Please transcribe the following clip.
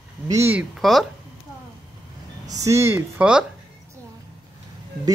B for, C for, D.